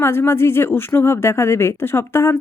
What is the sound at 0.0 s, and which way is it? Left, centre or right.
A woman's voice, left.